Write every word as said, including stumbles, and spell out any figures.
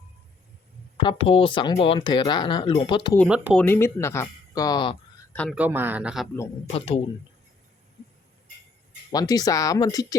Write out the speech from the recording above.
พระโพสังวรเถระนะหลวงพ่อทูลวัดโพนิมิตรนะครับ ก็ท่านก็มานะครับ หลวงพ่อทูล วันที่ สาม วันที่